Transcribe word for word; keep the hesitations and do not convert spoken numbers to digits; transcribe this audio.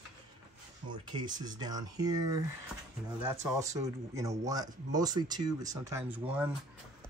More cases down here. You know, that's also, you know, one, mostly two, but sometimes one.